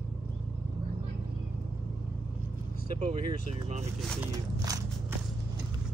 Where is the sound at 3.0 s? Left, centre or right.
Right.